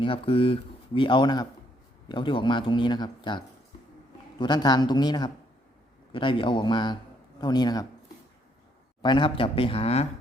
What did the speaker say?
นี่ครับคือ V out นะครับ V out ที่ออกมาตรงนี้นะครับ จาก ตัวต้านทานตรงนี้นะครับ ก็ได้ V out ออกมาเท่านี้นะครับ ไปนะครับจะไปหา